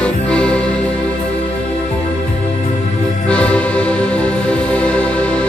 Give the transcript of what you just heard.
(no speech)